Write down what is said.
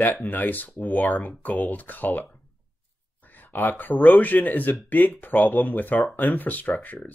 That nice warm gold color. Corrosion is a big problem with our infrastructures.